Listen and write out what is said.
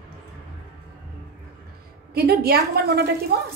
কিন্তু দিয়াৰ সময়ত মনত ৰাখিব।